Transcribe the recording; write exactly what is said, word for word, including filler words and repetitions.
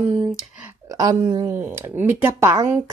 ähm, mit der Bank.